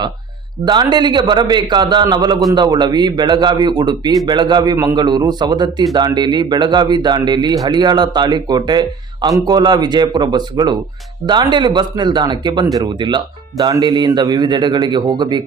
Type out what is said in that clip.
ದಾಂಡೇಲಿಗೆ ಬರಬೇಕಾದ ನವಲಗುಂದ ಉಳವಿ, ಬೆಳಗಾವಿ ಉಡುಪಿ, ಬೆಳಗಾವಿ ಮಂಗಳೂರು, ಸವದತ್ತಿ ದಾಂಡೇಲಿ, ಬೆಳಗಾವಿ ದಾಂಡೇಲಿ, ಹಳಿಯಾಳ ತಾಳಿಕೋಟೆ, ಅಂಕೋಲಾ ವಿಜಯಪುರ ಬಸ್ಸುಗಳು ದಾಂಡೇಲಿ ಬಸ್ ನಿಲ್ದಾಣಕ್ಕೆ ಬಂದಿರುವುದಿಲ್ಲ. ದಾಂಡೇಲಿಯಿಂದ ವಿವಿಧೆಡೆಗಳಿಗೆ ಹೋಗಬೇಕಾದ.